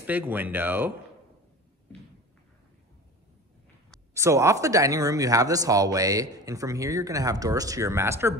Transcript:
Big window. So off the dining room, you have this hallway, and from here, you're gonna have doors to your master